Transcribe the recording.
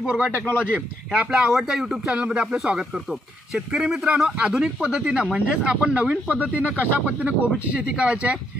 Borgaon technology हे आपल्या आवडत्या YouTube चॅनलमध्ये आपले स्वागत करतो. शेतकरी मित्रांनो, आधुनिक पद्धतीनं म्हणजेच आपण नवीन पद्धतीनं कशा पद्धतीने कोबीची शेती करायची आहे.